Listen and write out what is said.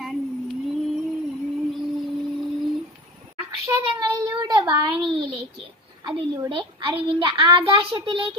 നന്ദി. അക്ഷരങ്ങളിലൂടെ വായനയിലേക്ക്, അതിലൂടെ അറിവിന്റെ ആകാശത്തിലേക്ക്.